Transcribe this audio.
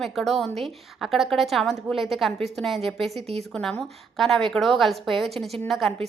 ఎక్కడో ఉంది. అక్కడక్కడ చామంతి పూలు అయితే కనిపిస్తున్నాయని చెప్పేసి తీసుకున్నాము. కానీ అవి ఎక్కడో కలిసిపోయాయి, చిన్న చిన్న కనిపిస్తున్నాయి.